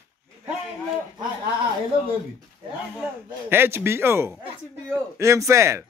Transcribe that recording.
Hello. Hello baby. HBO. Himself.